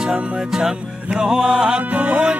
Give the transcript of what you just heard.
छम छम रोआ।